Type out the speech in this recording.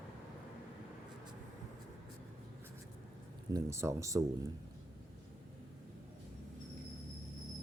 120